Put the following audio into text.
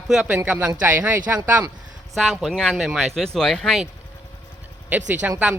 เพื่อเป็นกำลังใจให้ช่างตั้มสร้างผลงานใหม่ๆ สวยๆ ให้ FC ช่างตั้ม